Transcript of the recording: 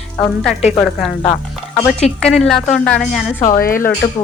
ഒന്ന് തട്ടി കൊടുക്കണം കേട്ടോ. അപ്പോൾ ചിക്കൻ ഇല്ലാത്തതുകൊണ്ടാണ് ഞാൻ സോയയിലോട്ട്.